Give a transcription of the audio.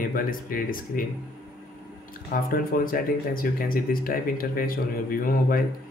Enable split screen. After phone setting, friends, you can see this type interface on your Vivo mobile.